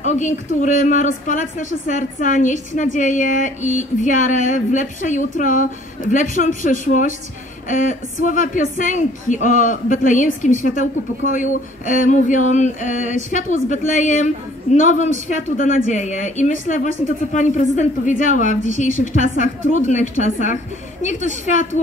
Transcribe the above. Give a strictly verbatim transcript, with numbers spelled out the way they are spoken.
Ogień, który ma rozpalać nasze serca, nieść nadzieję i wiarę w lepsze jutro, w lepszą przyszłość. Słowa piosenki o betlejemskim światełku pokoju mówią: światło z Betlejem nową światu da nadzieję. I myślę właśnie to, co pani prezydent powiedziała w dzisiejszych czasach, trudnych czasach, niech to światło